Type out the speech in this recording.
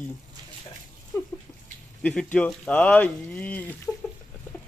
Di video tai.